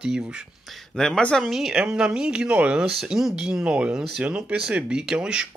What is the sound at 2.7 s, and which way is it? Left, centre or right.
Speech, centre.